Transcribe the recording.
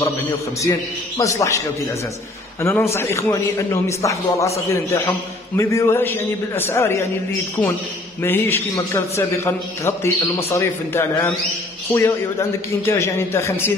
450، ما يصلحش خوتي العزاز. أنا ننصح اخواني انهم يستحفظوا على العصافير نتاعهم وما يبيعوهاش يعني بالأسعار يعني اللي تكون ماهيش كما ذكرت سابقا تغطي المصاريف نتاع العام. خويا يعود عندك إنتاج يعني نتاع 50.